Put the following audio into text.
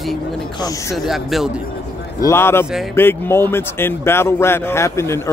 When it comes to that building. A lot of big moments in battle rap happened in